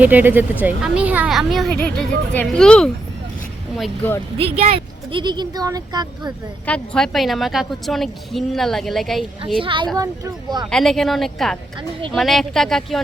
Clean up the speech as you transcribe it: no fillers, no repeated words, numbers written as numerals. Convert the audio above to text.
হেঁটে হেঁটে যেতে চাই। আমি হ্যাঁ, আমিও হেঁটে হেঁটে যেতে চাই। ও মাই গড। দিদি কিন্তু অনেক কাক ভয় পায়। কাক ভয় পাই না, আমার কাক হচ্ছে অনেক ঘৃণা লাগে, like I hate. I want to walk. And এখানে অনেক কাক, মানে একটা কাকই।